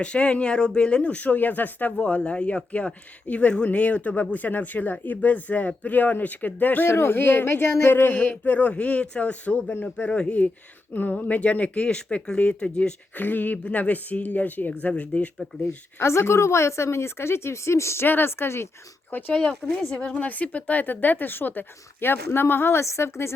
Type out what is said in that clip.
Украшення робили, ну що я заставала, як я і вергуни, ото бабуся навчила, і безе, прянички, де що не Пироги, є, медяники. Пироги, це особливо пироги. Ну, медяники ж пекли тоді ж, хліб на весілля ж, як завжди ж пекли ж. А за хліб. коровай оце мені скажіть і всім ще раз скажіть. Хоча я в книзі, ви ж мене всі питаєте, де ти, що ти. Я намагалась все в книзі.